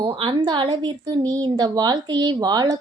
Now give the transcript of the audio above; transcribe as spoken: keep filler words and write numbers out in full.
அந்த அளவிற்கு நீ இந்த வாழ்க்கையை வாழ.